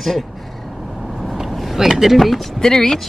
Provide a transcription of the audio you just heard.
Wait, did it reach? Did it reach?